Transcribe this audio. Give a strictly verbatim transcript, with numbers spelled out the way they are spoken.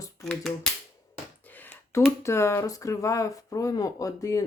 Розподіл. Тут е, розкриваю в пройму один.